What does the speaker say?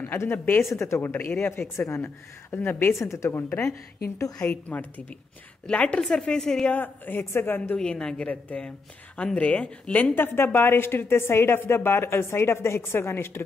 ಅದನ್ನು ಬೇಸ್ ಅಂತ ತೊಗೊಂಡ್ರೆ, ಏರಿಯಾ ಆಫ್ ಹೆಕ್ಸಗಾನ್ ಅದನ್ನು ಬೇಸ್ ಅಂತ ತೊಗೊಂಡ್ರೆ ಇಂಟು ಹೈಟ್ ಮಾಡ್ತೀವಿ. Lateral surface area ಹೆಕ್ಸಗಾನ್ದು ಏನಾಗಿರುತ್ತೆ ಅಂದರೆ, length of the bar ಎಷ್ಟಿರುತ್ತೆ, side of the bar, side of the hexagon ಎಷ್ಟಿರುತ್ತೆ.